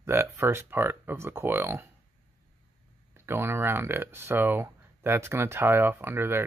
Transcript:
that first part of the coil going around it. So that's going to tie off under there.